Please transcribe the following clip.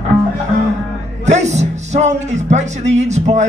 This song is basically inspired